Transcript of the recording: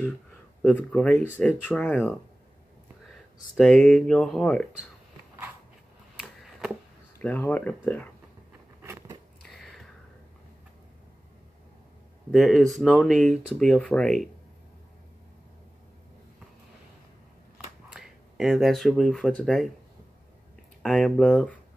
With grace and triumph. Stay in your heart. That heart up there. There is no need to be afraid. And that's your read for today. I am love.